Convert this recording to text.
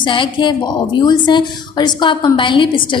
Sac है, वो ovules हैं और इसको आप कंबाइनली पिस्टल।